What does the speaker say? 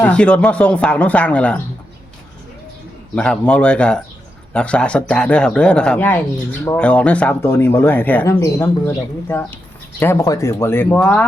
สิขี่รถมาส่งฝากน้ำสร้างนี่แหละนะครับหมอรวยก็รักษาสัจจะเด้อครับเด้อนะครับ ยายนี่บ่ ให้ออกในสามตัวนี้หมอรวยให้แท้ น้ำเด็กน้ำเบือดอกนี่จ้ะ จะให้บ่ค่อยถือบ่เล่น บ่